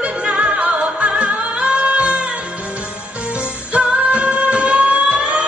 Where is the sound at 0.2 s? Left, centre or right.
Centre.